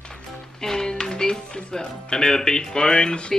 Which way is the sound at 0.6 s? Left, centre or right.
Centre.